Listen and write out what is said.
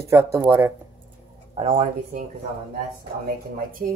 Drop the water. I don't want to be seen because I'm a mess. I'm making my tea.